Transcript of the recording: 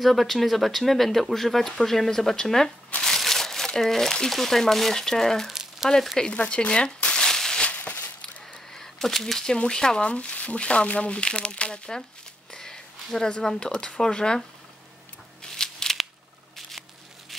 Zobaczymy, zobaczymy. Będę używać, pożyjemy, zobaczymy. I tutaj mam jeszcze paletkę i dwa cienie. Oczywiście musiałam zamówić nową paletę. Zaraz Wam to otworzę.